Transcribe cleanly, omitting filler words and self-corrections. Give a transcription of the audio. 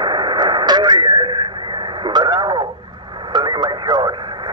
Oh yes. Bravo, Lima George.